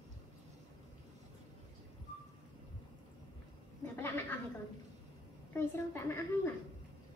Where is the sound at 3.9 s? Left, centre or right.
Centre.